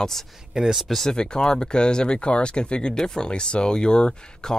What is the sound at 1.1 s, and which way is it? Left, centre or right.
Speech, centre.